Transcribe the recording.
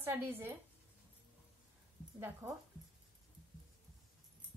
স্টাডিজে দেখো।